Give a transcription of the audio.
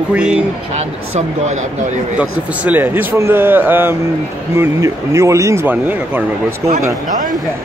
Queen. And some guy that I have no idea who he is. Dr. Facilier. He's from the New Orleans one, isn't it? I can't remember what it's called now. No.